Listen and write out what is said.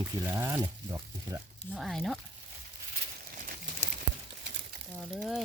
สิละเนี่ยดอกสิละ เนาะอายเนาะ ต่อเลย